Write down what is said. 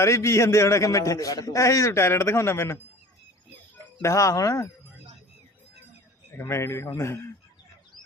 سارے پی جاندے ہن کہ مٹھے۔ ایہی توں ٹیلنٹ دکھاؤنا مینوں۔ دکھا ہن۔ میں نہیں دکھاؤندا۔